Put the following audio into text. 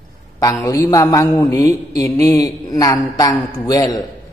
Panglima Manguni ini nantang duel.